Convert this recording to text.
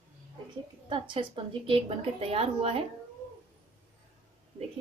देखिए कितना अच्छा स्पंजी केक बनके तैयार हुआ है। देखिए।